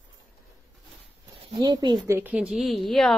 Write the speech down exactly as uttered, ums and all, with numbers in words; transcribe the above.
ये पीस देखें जी, ये।